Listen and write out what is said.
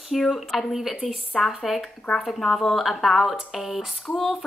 Cute. I believe it's a sapphic graphic novel about a school for